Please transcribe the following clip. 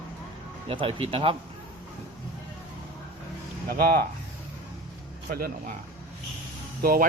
อย่าใส่ผิดนะครับ แล้วก็ ค่อยเลื่อนออกมา ตัวไว้